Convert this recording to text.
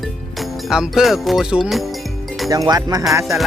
อำเภอโกสุม จังหวัดมหาสาร